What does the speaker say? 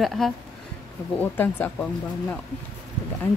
Ha. Kabuotan sa ako ang bana. Tagaan.